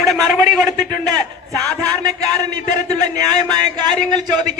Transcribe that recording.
മറുപടി കൊടുത്തിട്ടുണ്ട്. സാധാരണക്കാരൻ ഇത്തരത്തിലുള്ള ന്യായമായ കാര്യങ്ങൾ ചോദിക്കും.